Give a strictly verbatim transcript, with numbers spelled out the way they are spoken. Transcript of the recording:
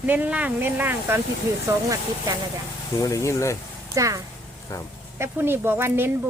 เน้นล่างเน้นล่างตอนที่ถือสองงวดติดกันนะจ๊ะ หูได้ยินเลย จ้า ครับ แต่ผู้นี้บอกว่าเน้นบ